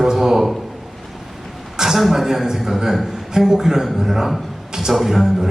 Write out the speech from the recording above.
들어서 가장 많이 하는 생각은 행복이라는 노래랑 기적이라는 노래.